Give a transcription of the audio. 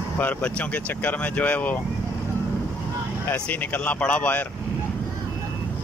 पर बच्चों के चक्कर में जो है वो ऐसे ही निकलना पड़ा बाहर।